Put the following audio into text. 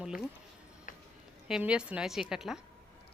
ఏం చేస్తున్నావు చీకట్లా?